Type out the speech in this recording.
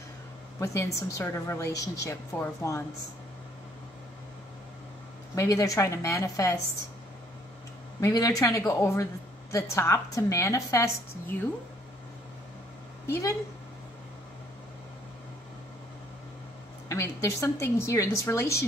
Within some sort of relationship, Four of Wands. Maybe they're trying to manifest. Maybe they're trying to go over the top to manifest you, even. I mean, there's something here. This relationship.